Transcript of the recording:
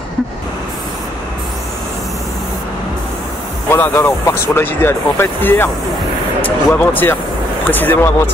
Voilà, on repart sur l'âge idéal. En fait, hier ou avant-hier, précisément avant-hier,